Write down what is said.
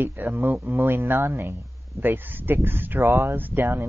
Muinane, they stick straws down